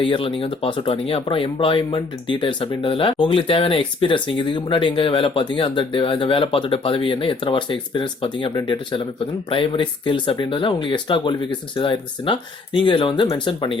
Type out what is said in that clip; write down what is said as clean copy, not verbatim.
இயர்ல நீங்க வந்து பாஸ் அவுட் ஆனீங்க. அப்புறம் எம்ப்ளாய்மெண்ட் டீடைல்ஸ் அப்படின்றதுல உங்களுக்கு தேவையான எக்ஸ்பீரியன்ஸ், நீங்க இதுக்கு முன்னாடி எங்க வேலை பார்த்தீங்க, அந்த வேலை பார்த்தோட பதவி என்ன, எத்தனை வருஷம் எக்ஸ்பீரியன்ஸ் பார்த்தீங்க அப்படின்னு டீடைல்ஸ் எல்லாமே பார்த்தீங்கன்னா. பிரைமரி ஸ்கில்ஸ் அப்படின்றதுல உங்களுக்கு எக்ஸ்ட்ரா குவாலிஃபிகேஷன்ஸ் ஏதாவது இருந்துச்சுன்னா நீங்க இதில் வந்து மென்ஷன் பண்ணிக்கலாம்.